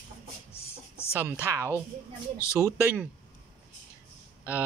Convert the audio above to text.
Sầm thảo, sú tinh.